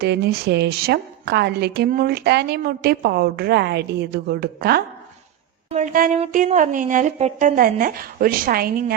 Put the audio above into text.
ശേഷം കാലിലേക്ക് മുൾട്ടാനി മുട്ടി powder add ചെയ്ത് കൊടുക്കാം. മുൾട്ടാനി മുട്ടി എന്ന് പറഞ്ഞു കഴിഞ്ഞാൽ പെട്ടെന്ന് തന്നെ ഒരു ഷൈനിങ്.